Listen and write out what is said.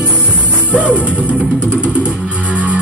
Woo!